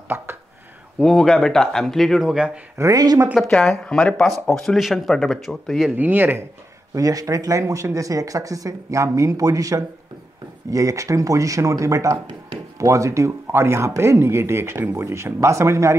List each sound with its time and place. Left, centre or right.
0.1 s speech: right
0.9 s speech: centre
2.8 s speech: right
3.8 s speech: centre
5.9 s speech: right
6.9 s speech: right